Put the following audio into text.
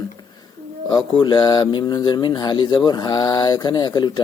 অকুলা মিম নুন জবর মিন হালি জবর হা, এখানে একালিফ।